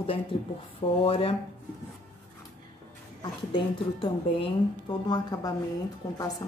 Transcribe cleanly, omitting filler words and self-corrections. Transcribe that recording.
Dentro e por fora. Aqui dentro também, todo um acabamento com passa.